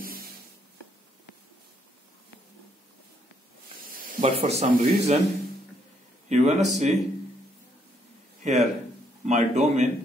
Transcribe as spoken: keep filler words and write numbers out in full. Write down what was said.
But for some reason, you're gonna see here my domain.